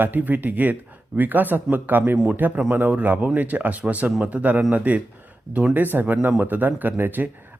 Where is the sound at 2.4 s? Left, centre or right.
Right.